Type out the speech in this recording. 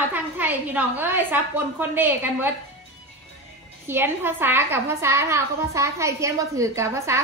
วทั้งไทยพี่น้องเอ้ย สับปนคนเดกันเบิด เขียนภาษากับภาษาลาวกับภาษาไทย เขียนบ่ถืกกับภาษา